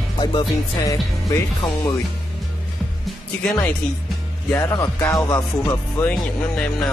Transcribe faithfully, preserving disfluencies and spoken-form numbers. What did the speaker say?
Piper Vintage pê ích không mười. Chiếc ghế này thì giá rất là cao và phù hợp với những anh em nào.